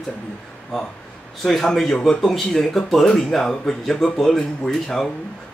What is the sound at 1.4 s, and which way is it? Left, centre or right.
Speech, centre.